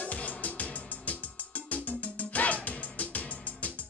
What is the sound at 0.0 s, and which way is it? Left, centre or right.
Music, left.